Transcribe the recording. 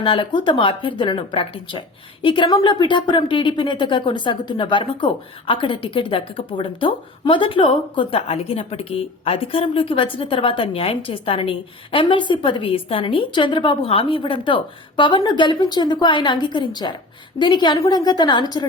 స్థానాలకు తమ అభ్యర్థులను ప్రకటించాయి. ఈ క్రమంలో పిఠాపురం టీడీపీ నేతగా కొనసాగుతున్న వర్మకు అక్కడ టికెట్ దక్కకపోవడంతో మొదట్లో కొంత అలిగినప్పటికీ అధికారంలోకి వచ్చిన తర్వాత న్యాయం చేస్తానని, ఎమ్మెల్సీ పదవి ఇస్తానని చంద్రబాబు హామీ ఇవ్వడంతో పవన్ ను గెలిపించేందుకు ఆయన అంగీకరించారు. దీనికి అనుగుణంగా తన అనుచరుల